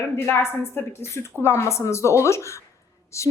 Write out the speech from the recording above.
Dilerseniz tabii ki süt kullanmasanız da olur. Şimdi